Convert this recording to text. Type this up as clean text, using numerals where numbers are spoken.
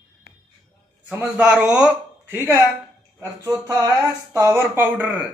समझदार हो, ठीक है। और चौथा है सतावर पाउडर।